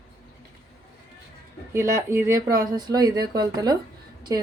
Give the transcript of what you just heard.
ఇలా ఇదే ప్రాసెస్లో ఇదే కొలతలో.